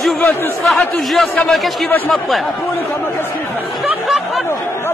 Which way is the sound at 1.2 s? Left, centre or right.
Left.